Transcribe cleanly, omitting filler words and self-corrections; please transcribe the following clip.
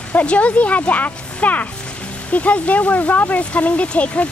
But Josie had to act fast because there were robbers coming to take her.